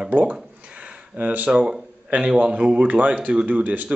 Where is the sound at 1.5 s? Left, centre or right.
Centre.